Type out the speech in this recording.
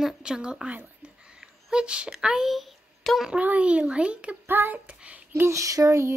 Jungle Island, which I don't really like, but you can sure